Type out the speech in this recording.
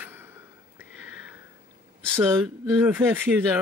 So there are a fair few there.